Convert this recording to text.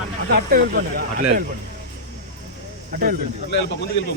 అట్టే వెళ్ళిపోండి, అట్లే వెళ్ళిపోండి, అట్టే వెళ్ళిపోండి. అట్లా వెళ్ళిపో, ముందుకు వెళ్ళిపో.